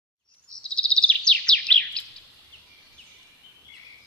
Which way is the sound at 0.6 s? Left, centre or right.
Centre.